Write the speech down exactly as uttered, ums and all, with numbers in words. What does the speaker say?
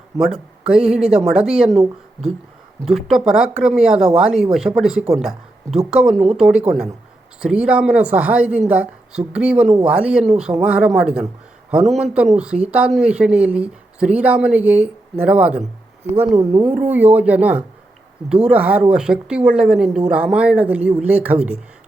ಮಡ ಕೈ ಹಿಡಿದ ಮಡದಿಯನ್ನು ದುಷ್ಟ ಪರಾಕ್ರಮಿಯಾದ ವಾಲಿ ವಶಪಡಿಸಿಕೊಂಡ ದುಃಖವನ್ನು ತೋಡಿಕೊಂಡನು. ಶ್ರೀರಾಮನ ಸಹಾಯದಿಂದ ಸುಗ್ರೀವನು ವಾಲಿಯನ್ನು ಸಂಹಾರ ಮಾಡಿದನು. ಹನುಮಂತನು ಸೀತಾನ್ವೇಷಣೆಯಲ್ಲಿ ಶ್ರೀರಾಮನಿಗೆ ನೆರವಾದನು. ಇವನು ನೂರು ಯೋಜನ ದೂರ ಹಾರುವ ಶಕ್ತಿಯುಳ್ಳವನೆಂದು ರಾಮಾಯಣದಲ್ಲಿ ಉಲ್ಲೇಖವಿದೆ.